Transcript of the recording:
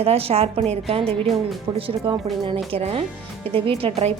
தான் ஷேர் பண்ணியிருக்கேன். இந்த வீடியோ உங்களுக்கு பிடிச்சிருக்கோம் அப்படின்னு நினைக்கிறேன். இதை வீட்டில் ட்ரை.